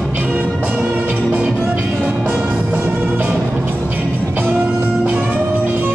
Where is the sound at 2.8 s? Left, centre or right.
Right.